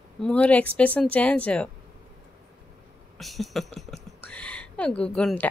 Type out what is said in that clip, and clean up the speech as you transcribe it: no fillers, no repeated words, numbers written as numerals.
ମୁହଁର expression change. ଆଉ ଗୁଗୁନଟା।